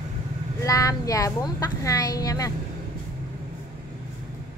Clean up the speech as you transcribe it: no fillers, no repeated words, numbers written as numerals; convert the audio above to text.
Lam dài 4 tấc 2 nha mấy anh.